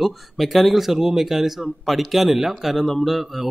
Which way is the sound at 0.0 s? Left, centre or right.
Centre.